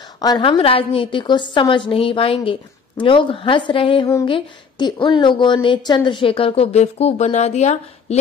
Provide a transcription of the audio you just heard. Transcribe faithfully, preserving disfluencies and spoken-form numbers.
और हम राजनीति को समझ नहीं पाएंगे। लोग हंस रहे होंगे कि उन लोगों ने चंद्रशेखर को बेवकूफ बना दिया।